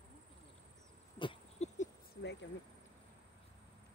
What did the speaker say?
Smacking me.